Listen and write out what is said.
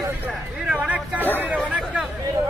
வீர வணக்கம், வீர வணக்கம்.